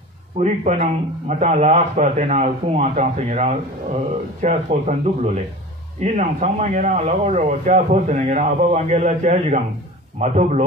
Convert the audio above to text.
ཨུ་རིག་པ་ནང་ང་ཏང་ལ་དྭགས་པ་དེ་ན་ཀུང་ཨ་ཏང་སེ་ཉེ་རང་ཅ་སྐོལ་ཁན་འདུག་ལོ་ལེ། ཨིན་ནའང་ཚང་མ་ཉེ་རང་ལ་གོ་ར་བ་ཅ་ཕོ་སེ་ན་ཉེ་རང་ཨ་བ་ཝང་རྒྱལ་ལ་ཅ་ཞིག་གང་མ་ཐོབ་ལོ།